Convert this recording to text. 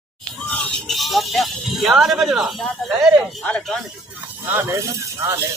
کیا حال ہے بچڑا؟ خیر ہے؟ حال کون؟ ہاں، لے، ہاں، لے۔